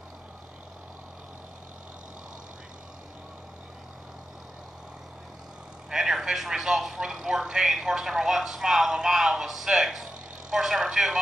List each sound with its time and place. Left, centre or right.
5.9 s a man's voice: centre